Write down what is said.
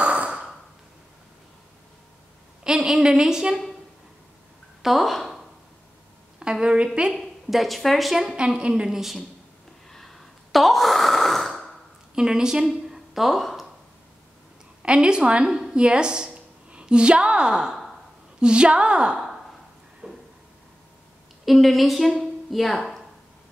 In Indonesian, toch. I will repeat Dutch version and Indonesian. Toch. Indonesian, toch. And this one, yes. Ja. Ja. Indonesian, ya.